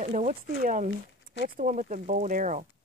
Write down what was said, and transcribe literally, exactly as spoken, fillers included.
No, what's the um, what's the one with the bow and arrow?